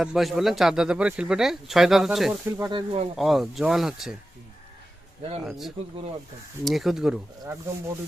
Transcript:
দাঁত বয়স বললেন, চার দাঁতের পরে খিলপেটে ছয় দাঁত হচ্ছে। খিলপাটে জোয়ান। ও, জোয়ান হচ্ছে। দেখেন, নিখুঁত গরু একদম। নিখুঁত গরু। একদম বডি।